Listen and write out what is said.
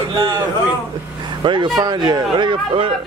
Where they can find you at? Where they can,